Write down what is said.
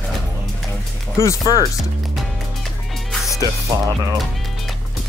Who's first? Stefano.